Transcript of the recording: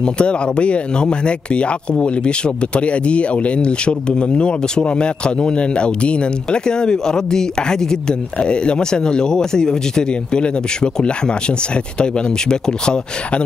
المنطقة العربية ان هم هناك بيعاقبوا اللي بيشرب بالطريقة دي، أو لأن الشرب ممنوع بصورة ما قانونا أو دينا. ولكن أنا بيبقى ردي عادي جدا. لو هو مثلا يبقى vegetarian يقول لي أنا مش باكل لحمه عشان صحتي، طيب أنا مش باكل أنا.